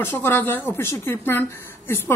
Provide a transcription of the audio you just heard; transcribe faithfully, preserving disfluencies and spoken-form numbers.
করা যায়, office equipment.